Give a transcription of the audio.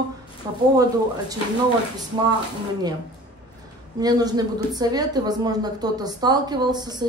По поводу очередного письма мне. Мне нужны будут советы, возможно, кто-то сталкивался с